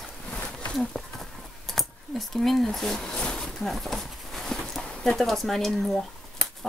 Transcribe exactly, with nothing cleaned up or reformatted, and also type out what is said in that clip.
Vesken min, så kan jeg ta. Dette er hva som er i nå.